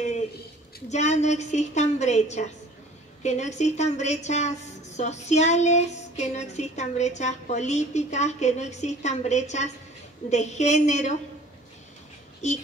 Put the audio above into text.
Ya no existan brechas, que no existan brechas sociales, que no existan brechas políticas, que no existan brechas de género. Y